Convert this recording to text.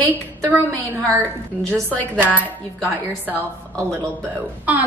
Take the romaine heart, and just like that, you've got yourself a little boat. On